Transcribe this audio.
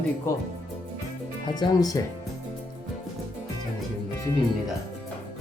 있고 화장실 모습입니다.